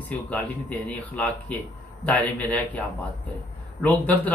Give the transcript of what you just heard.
किसी को गाली नहीं देनी, अखलाक के दायरे में रह के आप बात करें। लोग दर्द।